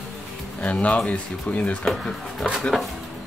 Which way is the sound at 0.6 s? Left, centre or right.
Left.